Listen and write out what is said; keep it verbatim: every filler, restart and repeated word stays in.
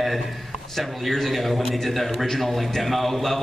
Several years ago when they did the original like demo level.